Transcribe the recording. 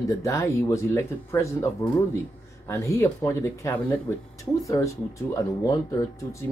Ndadaye was elected president of Burundi, and he appointed a cabinet with 2/3 Hutu and 1/3 Tutsi